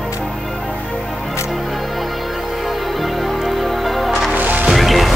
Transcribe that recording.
Work it.